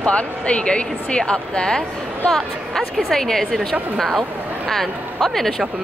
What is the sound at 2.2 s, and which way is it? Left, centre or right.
A woman's voice, centre.